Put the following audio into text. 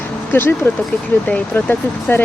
Скажи про таких людей, про таких царей.